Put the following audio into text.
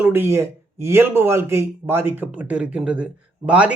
இயல்பு வாழ்க்கை பாதிக்கப்பட்டிருக்கின்றது.